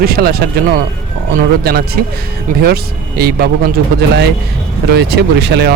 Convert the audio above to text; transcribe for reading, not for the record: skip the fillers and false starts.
বরিশাল আসার জন্য অনুরোধ জানাচ্ছি। ভিউয়ার্স, এই বাবুগঞ্জ উপজেলায় রয়েছে বরিশালের।